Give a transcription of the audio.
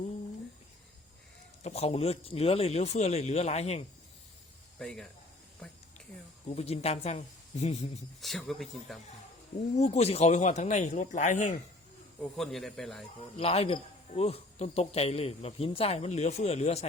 กับข้าวเหลือ เหลือเลย เหลือเฟือเลย เหลือหลายแฮง ไปกะไปแก้ว กูไปกินตามสั่ง เจ้าก็ไปกินตามสั่ง อู้ กูสิเข้าไปฮอดทางใน รถหลายแฮง โอ้ คนยังได้ไปหลายคน หลายแบบ โอ้ จนตกใจเลย แบบหินทรายมันเหลือเฟือเหลือใช้